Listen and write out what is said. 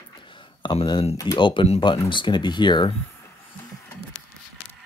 And then the open button is going to be here.